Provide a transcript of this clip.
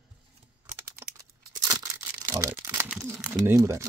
Oh, the name of that